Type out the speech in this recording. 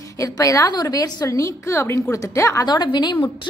இப்போ ஏதாவது ஒரு வேர் சொல் நீக்கு அப்படின்னு கொடுத்துட்டு அதோட வினைமுற்று.